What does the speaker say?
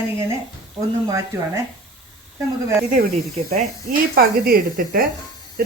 ഞാനിങ്ങനെ ഒന്ന് മാറ്റുവാണേ. നമുക്ക് ഇതെവിടെ ഇരിക്കട്ടെ. ഈ പകുതി എടുത്തിട്ട്.